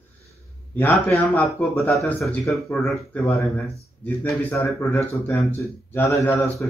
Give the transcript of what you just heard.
यहाँ पे हम आपको बताते हैं सर्जिकल प्रोडक्ट के बारे में। जितने भी सारे प्रोडक्ट्स होते हैं हम ज़्यादा से ज़्यादा उसको।